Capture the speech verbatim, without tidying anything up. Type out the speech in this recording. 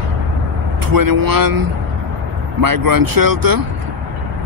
twenty-one migrant shelter.